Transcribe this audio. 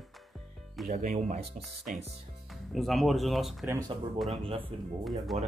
E já ganhou mais consistência. Meus amores, o nosso creme sabor morango já firmou e agora